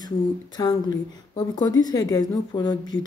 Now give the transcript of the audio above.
Too tangly. But because this hair, there is no product build.